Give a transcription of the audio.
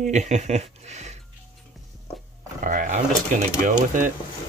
All right, I'm just gonna go with it.